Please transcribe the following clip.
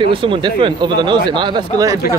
It was someone different other than us, it might have escalated because.